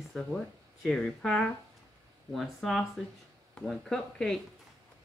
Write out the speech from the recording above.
Of what? Cherry pie, one sausage, one cupcake.